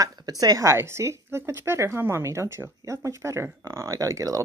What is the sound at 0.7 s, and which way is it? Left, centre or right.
Speech, right.